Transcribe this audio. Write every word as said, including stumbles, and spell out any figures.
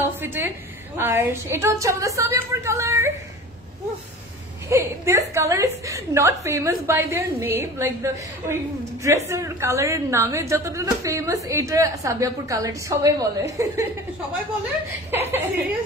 আউটফিটে। আর এটা হচ্ছে আমাদের সাবিয়াপুর colour. This color is not famous by their name, like the ওই ড্রেসের কালারের নামে যতটা না ফেমাস, এটা সাবিয়াপুর কালার সবাই বলে। সবাই বলে।